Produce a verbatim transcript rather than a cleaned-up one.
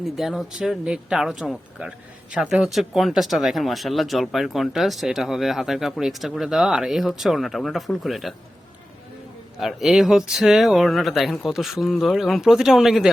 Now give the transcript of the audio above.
দেন হচ্ছে নেকটা আরো চমৎকার, সাথে হচ্ছে কন্ট্রাস্টটা দেখেন মাশাআল্লাহ, জলপাইয়ের কন্ট্রাস্ট। এটা হবে হাতের কাপড় এক্সট্রা করে দেওয়া। আর এই হচ্ছে ওড়নাটা, ওড়নাটা ফুল খুলে এটা। আর এই হচ্ছে ওড়নাটা দেখেন কত সুন্দর, এবং প্রতিটা ওড়না কিন্তু।